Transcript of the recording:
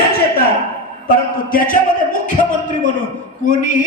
येतात, परंतु त्याच्यामध्ये मुख्यमंत्री म्हणून कोणीही.